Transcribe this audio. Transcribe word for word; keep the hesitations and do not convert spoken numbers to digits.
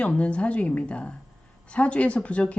없는 사주입니다. 사주에서 부족해.